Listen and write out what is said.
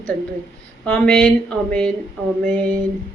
తండ్రి. ఆమేన్, ఆమేన్, ఆమేన్.